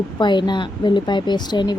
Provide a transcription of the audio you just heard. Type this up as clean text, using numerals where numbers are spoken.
ఉప్పు అయినా వెల్లిపాయ పేస్ట్ అయినా.